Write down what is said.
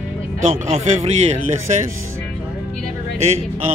Donc en février le 16 et en